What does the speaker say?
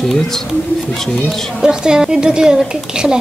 Fichier. والاختيار يدك كيخلع.